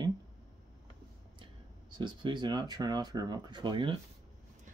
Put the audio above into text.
It says please do not turn off your remote control unit.